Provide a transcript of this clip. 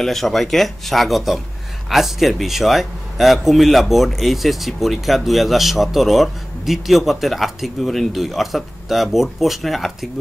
সবাইকে স্বাগতম। আজকের বিষয় কুমিল্লা বোর্ড এইচএসসি পরীক্ষা 2017-র দ্বিতীয় পত্রের আর্থিক বিবরণী 2, অর্থাৎ বোর্ড প্রশ্নের আর্থিক।